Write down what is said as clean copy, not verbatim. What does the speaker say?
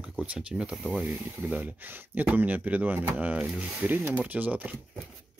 Какой-то сантиметр, два и так далее. Это у меня перед вами лежит передний амортизатор.